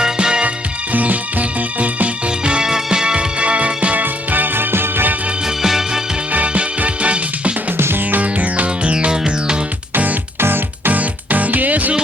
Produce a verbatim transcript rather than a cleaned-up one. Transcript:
இயேசு.